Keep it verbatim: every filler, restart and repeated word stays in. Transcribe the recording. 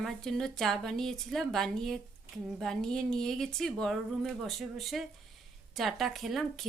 আমার জন্য চা বানিয়েছিলাম, বানিয়ে বানিয়ে নিয়ে গেছি। বড় রুমে বসে বসে চাটা খেলাম।